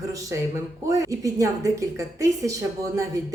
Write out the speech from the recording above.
Грошей мемкоїн і підняв декілька тисяч або навіть.